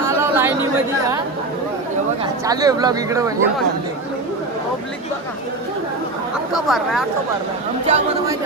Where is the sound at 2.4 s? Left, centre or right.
Centre.